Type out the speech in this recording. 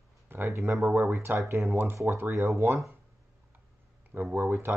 All right, do you remember where we typed in 14301? Remember where we typed